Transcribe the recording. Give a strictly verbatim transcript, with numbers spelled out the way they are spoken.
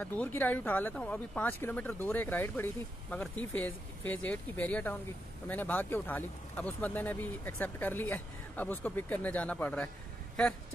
मैं दूर की राइड उठा लेता हूँ। अभी पाँच किलोमीटर दूर एक राइड पड़ी थी, मगर थी phase phase eight की, बहरिया टाउन की, तो मैंने भाग के उठा ली। अब उस बंदे ने भी एक्सेप्ट कर ली है, अब उसको पिक करने जाना पड़ रहा है। खैर।